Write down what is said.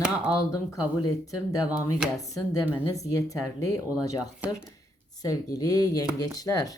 Aldım, kabul ettim, devamı gelsin demeniz yeterli olacaktır sevgili yengeçler.